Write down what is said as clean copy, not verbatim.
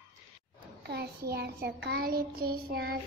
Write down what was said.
Kasihan sekali Trisna.